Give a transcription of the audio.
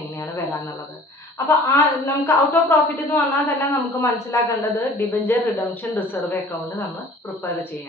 എങ്ങനെയാണ് വരാന്നുള്ളത്. അപ്പോൾ നമുക്ക് out of profit എന്ന് പറഞ്ഞാൽ തന്നെ നമുക്ക് മനസ്സിലാക്കേണ്ടത് debenture redemption reserve account നമ്മൾ പ്രിപ്പയർ ചെയ്യണം.